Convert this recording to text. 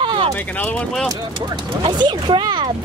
You want to make another one, Will? Yeah, of course. I see a crab.